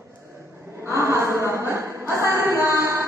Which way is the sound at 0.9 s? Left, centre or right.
Right.